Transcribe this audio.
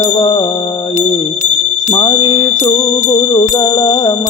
ಸ್ಮರಿಸು ಗುರುಗಳ.